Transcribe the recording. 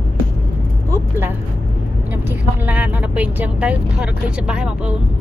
អ៊ូបឡាខ្ញុំជិះក្នុងឡានដល់ពេលអញ្ចឹងទៅថតឃើញច្បាស់បងប្អូន។